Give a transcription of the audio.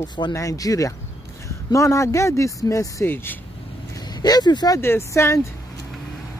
For Nigeria, now una get this message. If you first dey send.